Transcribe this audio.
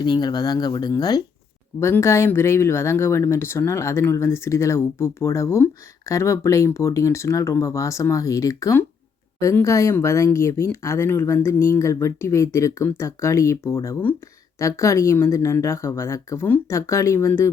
நீங்கள் வதங்க விடுங்கள். வெங்காயம் விரைவில் வதங்க வேண்டும் என்று சொன்னால் அதனுள் வந்து சிறிதளவு உப்பு போடவும், கருவேப்பிலையும் போட்டிங்கன்னு சொன்னால் ரொம்ப வாசமாக இருக்கும். வெங்காயம் வதங்கிய பின் அதனுள் வந்து நீங்கள் வெட்டி வைத்திருக்கும் தக்காளியை போடவும். தக்காளியை வந்து நன்றாக வதக்கவும். தக்காளி வந்து